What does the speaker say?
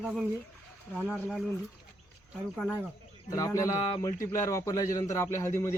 भंगे, राहणार लालवंडी, तालुका नायगाव. तर आपल्याला मल्टीप्लायर वापरल्याच्या नंतर आपल्या हळदीमध्ये.